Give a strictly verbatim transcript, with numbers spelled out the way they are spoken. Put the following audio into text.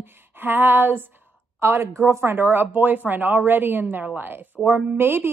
has a girlfriend or a boyfriend already in their life, or maybe